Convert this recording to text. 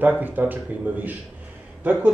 Takvih tačaka ima više. Tako